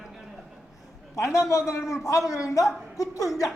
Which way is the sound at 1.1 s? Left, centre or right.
Left.